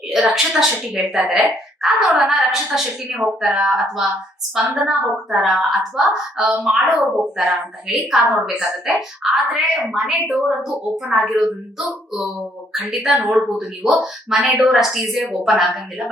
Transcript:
ರಕ್ಷಿತಾ ಶೆಟ್ಟಿ ಹೇಳ್ತಾ ಇದ್ದಾರೆ. ಕಾದ್ ನೋಡೋಣ, ರಕ್ಷಿತಾ ಶೆಟ್ಟಿನೇ ಹೋಗ್ತಾರಾ ಅಥವಾ ಸ್ಪಂದನ ಹೋಗ್ತಾರಾ ಅಥವಾ ಮಾಡೋರು ಹೋಗ್ತಾರಾ ಅಂತ ಹೇಳಿ ಕಾದ್ ನೋಡ್ಬೇಕಾಗತ್ತೆ. ಆದ್ರೆ ಮನೆ ಡೋರ್ ಅಂತೂ ಓಪನ್ ಆಗಿರೋದಂತೂ ಖಂಡಿತ ನೋಡ್ಬೋದು ನೀವು. ಮನೆ ಡೋರ್ ಅಷ್ಟು ಈಸಿಯಾಗಿ ಓಪನ್ ಆಗಂಗಿಲ್ಲ.